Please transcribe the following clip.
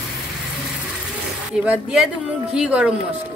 এবার দিয়ে দেবো ঘি গরম মশলা।